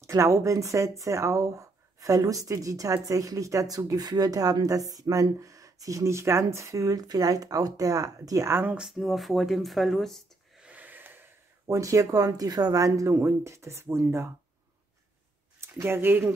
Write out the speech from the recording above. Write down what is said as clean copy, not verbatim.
Glaubenssätze auch, Verluste, die tatsächlich dazu geführt haben, dass man sich nicht ganz fühlt, vielleicht auch die Angst nur vor dem Verlust. Und hier kommt die Verwandlung und das Wunder. Der Regen.